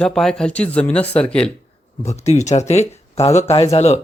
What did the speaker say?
पायाखालची जमीनच सरकेल. भक्ती विचारते, का गं, काय झालं?